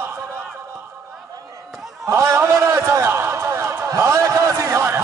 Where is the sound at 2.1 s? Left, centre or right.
Right.